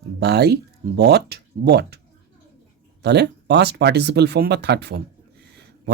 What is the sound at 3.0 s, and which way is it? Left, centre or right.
Speech, right.